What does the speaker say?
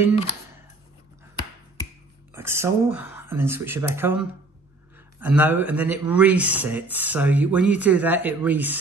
In, like so, and then switch it back on. And no, and then it resets. So when you do that, it resets.